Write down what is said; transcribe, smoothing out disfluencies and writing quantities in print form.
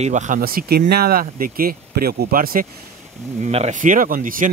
Bajando. Así que nada de qué preocuparse. Me refiero a condiciones.